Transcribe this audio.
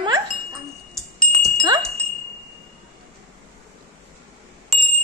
ମା? ହଁ?